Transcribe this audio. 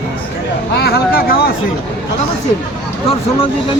হ্যাঁ, হালকা ঘাও আছে, কথা বলছেন তোর ষোলো।